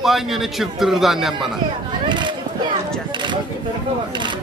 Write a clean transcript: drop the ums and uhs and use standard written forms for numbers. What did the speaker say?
Aynı yöne çırptırırdı annem bana.